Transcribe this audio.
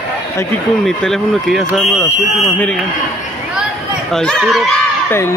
Aquí con mi teléfono que ya está dando las últimas, miren, al puro.